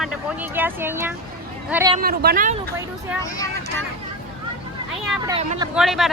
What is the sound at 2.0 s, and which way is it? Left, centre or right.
Speech, right.